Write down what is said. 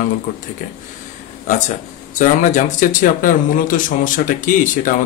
নাঙ্গলকোট থেকে। আচ্ছা স্যার, আমরা জানতে চাচ্ছি আপনার মূলত সমস্যাটা কি, সেটা।